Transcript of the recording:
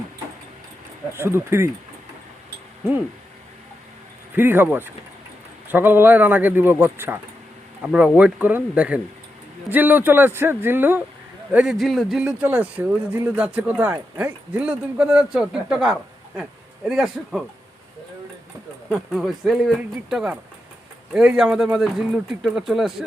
শুধু free. Free খাবো আজকে। সকালবেলায় রানাকে দিব গচ্ছা। আপনারা ওয়েট করেন, দেখেন। জিল্লু চলে এসছে, জিল্লু, এই যে জিল্লু, জিল্লু চলে এসছে। ওই যে জিল্লু যাচ্ছে কোথায়? এই জিল্লু, তুমি কোথায় যাচ্ছ? টিকটকার, হ্যাঁ, এদিকে আসো। ওই সেলিব্রিটি টিকটকার। এই যে আমাদের মাঝে জিল্লু টিকটকার চলে এসছে।